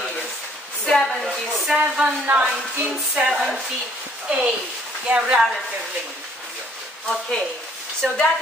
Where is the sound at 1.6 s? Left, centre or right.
Centre.